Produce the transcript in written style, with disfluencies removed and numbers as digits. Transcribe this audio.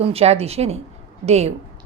तुमच्या दिशेने देव.